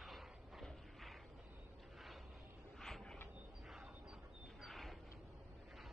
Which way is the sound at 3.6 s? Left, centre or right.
Centre.